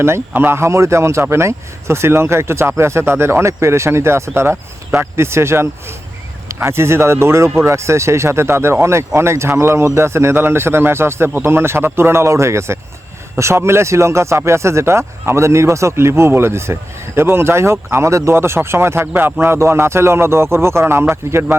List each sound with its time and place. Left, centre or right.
0.0 s speech: right